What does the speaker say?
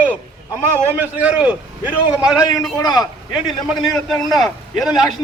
అమ్మా home minister గారు, మీరు ఒక మహిళ కూడా ఏంటి నిమ్మకి నీరు ఎత్తకుండా ఏదైనా యాక్షన్.